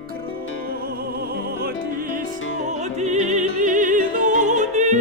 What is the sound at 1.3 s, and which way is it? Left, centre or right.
Music, right.